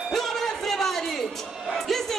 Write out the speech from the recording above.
Big up everybody. Listen.